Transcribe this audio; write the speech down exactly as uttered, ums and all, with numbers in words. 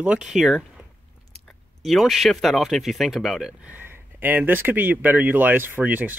Look here, you don't shift that often if you think about it. And this could be better utilized for using